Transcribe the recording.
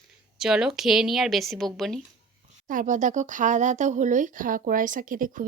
চলো খেয়ে নিয়ে আর বেশি বকবো নি। তারপর দেখো খাওয়া দাওয়া তো হলোই, কড়াই শাক খেতে খুবই।